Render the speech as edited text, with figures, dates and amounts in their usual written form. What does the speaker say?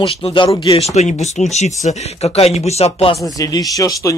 Может, на дороге что-нибудь случится, какая-нибудь опасность или еще что-нибудь.